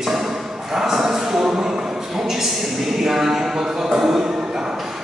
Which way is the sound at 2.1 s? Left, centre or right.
Centre.